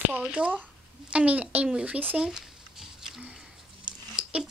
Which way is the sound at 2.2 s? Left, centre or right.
Centre.